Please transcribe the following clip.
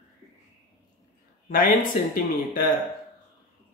9 centimeter.